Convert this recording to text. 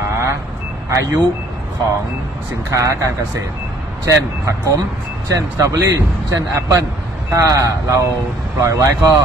อายุของสินค้าการเกษตร เช่นผักขม เช่นสตรอเบอรี่ เช่นแอปเปิลถ้าเราปล่อยไว้ก็